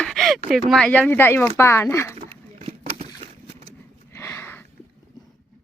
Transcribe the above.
ถึกไม้ยำที่ได้อีบ่ป่านะ